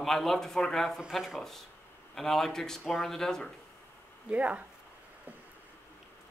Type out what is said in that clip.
I love to photograph the petroglyphs, and I like to explore in the desert. Yeah.